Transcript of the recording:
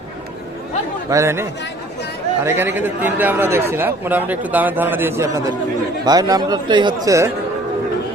বাইরে হয়নি। আর এখানে কিন্তু তিনটে আমরা দেখছিলাম, মোটামুটি একটু দামের ধারণা দিয়েছি আপনাদের। ভাইয়ের নামটাই হচ্ছে।